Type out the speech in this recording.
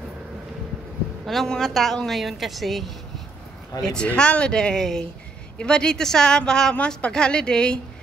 Walang mga tao ngayon kasi it's holiday. Iba dito sa Bahamas, pag holiday,